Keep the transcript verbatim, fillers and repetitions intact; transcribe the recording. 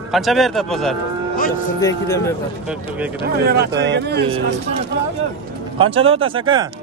Канча берди базар? Кырк экиден берди. Кырк кырк экиден берди. Канча деп атасыз, ака?